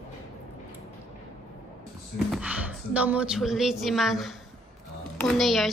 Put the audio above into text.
너무 졸리지만 오늘.